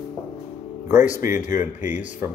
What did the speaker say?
Grace be unto you and peace from